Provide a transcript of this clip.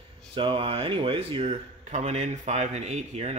So anyways, you're coming in 5-8 here.